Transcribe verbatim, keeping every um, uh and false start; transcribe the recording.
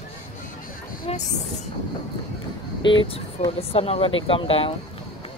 Yes. Beautiful. The sun already come down.